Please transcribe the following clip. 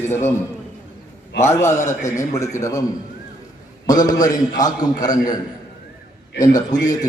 செய்திடவும் வாழ்வாதாரத்தை மேம்படுத்திடவும் முதல்வரின் காக்கும் கரங்கள் என்ற புதிய.